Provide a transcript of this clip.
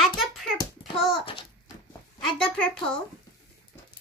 Add the purple. Add the purple.